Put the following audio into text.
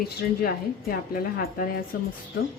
मिश्रण जे आहे ते आपल्याला हाताने असं मस्त.